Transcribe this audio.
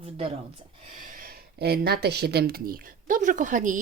W drodze na te 7 dni. Dobrze, kochani.